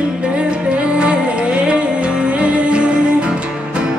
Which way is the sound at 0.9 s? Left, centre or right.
Right.